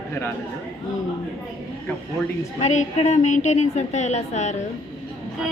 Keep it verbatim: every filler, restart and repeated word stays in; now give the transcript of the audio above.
రాలేదు. ఉమ్. ఇంకా ఫోల్డింగ్స్. మరి ఇక్కడ మెయింటెనెన్స్ అంతా ఎలా సారు?